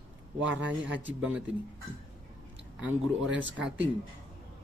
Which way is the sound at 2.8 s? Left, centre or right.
Centre.